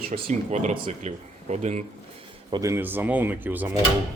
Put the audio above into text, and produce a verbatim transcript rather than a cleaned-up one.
Що сім квадроциклів. Один, один із замовників замовив.